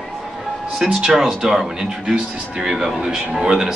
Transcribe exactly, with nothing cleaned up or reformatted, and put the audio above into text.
Since Charles Darwin introduced his theory of evolution more than a